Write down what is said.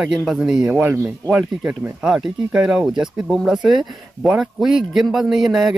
गेंदबाज नहीं है वर्ल्ड में, वर्ल्ड क्रिकेट में। हाँ ठीक ही कह रहा हूँ, जसप्रीत बुमराह से बड़ा कोई गेंदबाज नहीं है नया।